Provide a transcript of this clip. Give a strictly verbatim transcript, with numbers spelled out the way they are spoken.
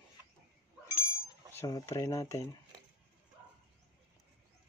So try natin.